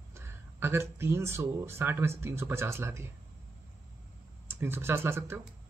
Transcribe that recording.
अगर 360 में से 350 ला दिए, 350 ला सकते हो?